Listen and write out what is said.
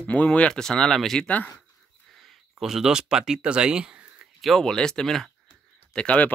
Muy, muy artesanal la mesita. Con sus dos patitas ahí. Qué óvole este, mira. Te cabe.